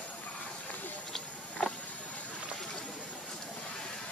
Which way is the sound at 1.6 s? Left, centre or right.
Centre.